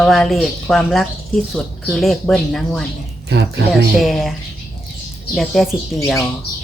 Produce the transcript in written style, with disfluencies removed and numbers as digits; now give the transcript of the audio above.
ว่าเลขความรักที่สุดคือเลขเบิ้ลนะงวดนี้ ครับครับ แล้ว แม่ แต่สิเตียว